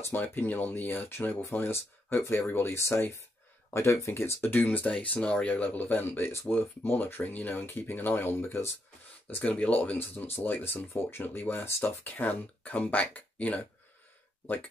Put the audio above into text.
That's my opinion on the Chernobyl fires. Hopefully everybody's safe. I don't think it's a doomsday scenario level event, but it's worth monitoring, you know, and keeping an eye on, because there's going to be a lot of incidents like this, unfortunately, where stuff can come back, you know, like.